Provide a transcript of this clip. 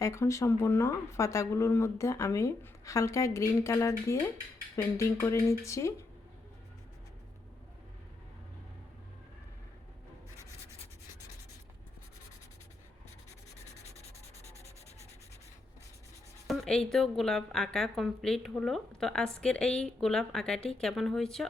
এখন সম্পূর্ণ পাতাগুলোর মধ্যে আমি হালকা গ্রিন কালার দিয়ে পেন্টিং করে নিচ্ছি। এই তো গোলাপ আঁকা কমপ্লিট হলো। তো আজকের এই গোলাপ আঁকাটি কেমন হয়েছে?